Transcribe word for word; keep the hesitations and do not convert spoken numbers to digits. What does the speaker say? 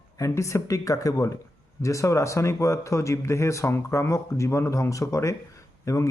Antiseptic কাকে বলে? যেসব রাসায়নিক পদার্থ জীবদেহে সংক্রামক জীবাণু ধ্বংস করে এবং।